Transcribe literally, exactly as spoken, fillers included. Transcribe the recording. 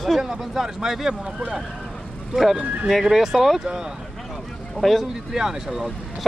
Avem la vânzare și mai avem unul acolo. Care, negru este ăla? Da. O vânzut de trei ani așa la altul.